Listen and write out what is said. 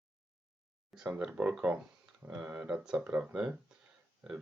Aleksander Bolko, radca prawny.